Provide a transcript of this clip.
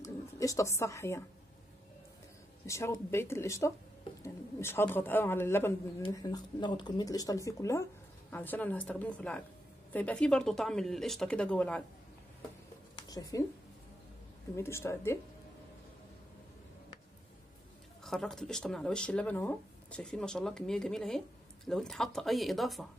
القشطه الصح يعني. مش هاخد بقية القشطه، يعني مش هضغط قوي على اللبن ان إحنا ناخد كمية القشطه اللي فيه كلها، علشان أنا هستخدمه في العجن، فيبقى فيه برضو طعم القشطه كده جوه العجن. شايفين كمية قشطه قد إيه؟ خرجت القشطه من على وش اللبن اهو، شايفين ما شاء الله كمية جميلة اهي. لو انت حاطه اي اضافه.